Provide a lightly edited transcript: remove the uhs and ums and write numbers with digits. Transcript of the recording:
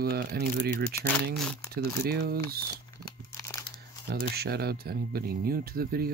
Anybody returning to the videos. Another shout out to anybody new to the video.